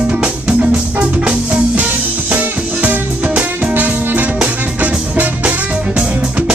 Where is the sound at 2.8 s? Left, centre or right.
Right.